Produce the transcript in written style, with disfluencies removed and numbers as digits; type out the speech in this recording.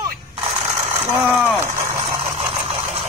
Wow.